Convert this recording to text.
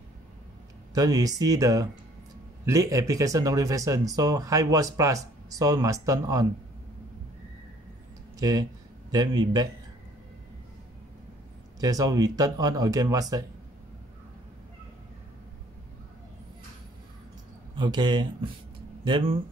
Then you see the leak application notification. So HiVoice Plus, so must turn on. Okay, then we back. Okay, so we turn on again WhatsApp. Okay, then.